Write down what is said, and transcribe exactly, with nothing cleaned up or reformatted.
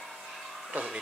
Doesn't need